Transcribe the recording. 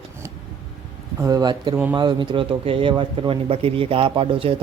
હવે વાત કરવામાં આવે મિત્રો, તો કે એ વાત કરવાની બાકી રહી કે આ પાડો છે.